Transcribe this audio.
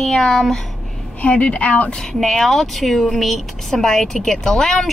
Am headed out now to meet somebody to get the lounge.